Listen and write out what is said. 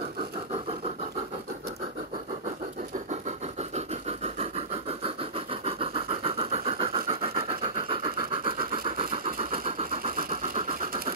(no speech)